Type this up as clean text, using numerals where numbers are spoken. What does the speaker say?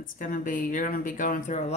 You're going to be going through a